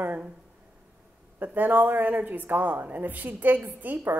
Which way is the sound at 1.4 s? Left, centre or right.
Right.